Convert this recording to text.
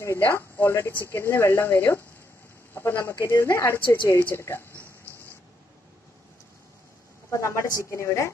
ഇല്ല, ഓൾറെഡി ചിക്കനിന് വെള്ളം വരും. അപ്പൊ നമുക്കിതൊന്ന് അടച്ചു വെച്ച് വേവിച്ചെടുക്കാം. അപ്പൊ നമ്മുടെ ചിക്കൻ ഇവിടെ